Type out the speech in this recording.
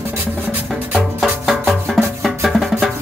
(no speech)